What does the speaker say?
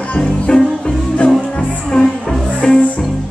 Out of your window last night.